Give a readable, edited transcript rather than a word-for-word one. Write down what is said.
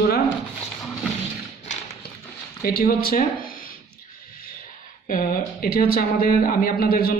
এটি হচ্ছে আমাদের, আমি আপনাদের জন্য।